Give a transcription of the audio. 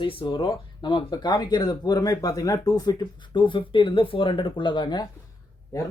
Size வரும். நம்ம இப்போ காமிக்கிறது பூராமே பார்த்தீங்கன்னா 250, 250லேருந்து 400க்குள்ளே தாங்க.